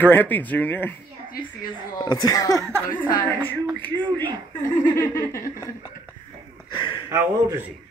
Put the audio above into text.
Grampy Jr. Do you see his little bow tie? You cutie. How old is he?